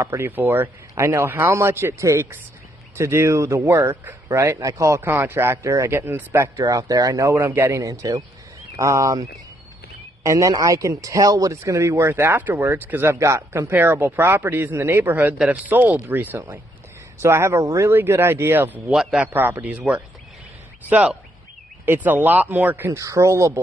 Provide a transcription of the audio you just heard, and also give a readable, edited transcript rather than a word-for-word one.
Property for. I know how much it takes to do the work, right? I call a contractor, I get an inspector out there, I know what I'm getting into. And then I can tell what it's going to be worth afterwards because I've got comparable properties in the neighborhood that have sold recently. So I have a really good idea of what that property is worth. So it's a lot more controllable.